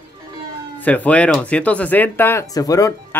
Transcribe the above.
Se fueron, 160, se fueron.